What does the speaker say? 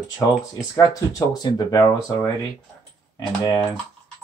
Chokes. It's got two chokes in the barrels already, and then